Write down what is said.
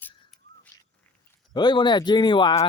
เฮ้ยบ่แน่จริงนี่หว่า